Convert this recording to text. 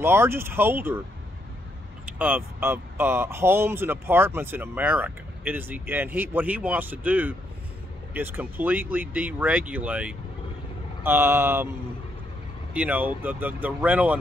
Largest holder of homes and apartments in America. It is what he wants to do is completely deregulate, you know, the rental and